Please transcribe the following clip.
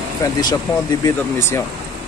Fin d'échappement, début d'admission.